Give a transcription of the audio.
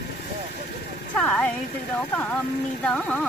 잘 들어갑니다.